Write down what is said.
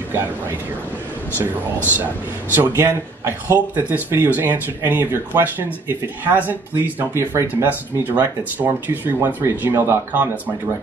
You've got it right here. So you're all set. So again, I hope that this video has answered any of your questions. If it hasn't, please don't be afraid to message me direct at storm2313@gmail.com. That's my direct